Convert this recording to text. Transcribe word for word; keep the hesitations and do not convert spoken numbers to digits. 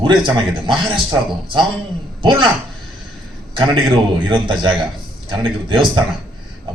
ಊರೇ ಚೆನ್ನಾಗಿದೆ. ಮಹಾರಾಷ್ಟ್ರ ಅದು ಸಂಪೂರ್ಣ ಕನ್ನಡಿಗರು ಇರೋಂಥ ಜಾಗ, ಕನ್ನಡಿಗರು ದೇವಸ್ಥಾನ.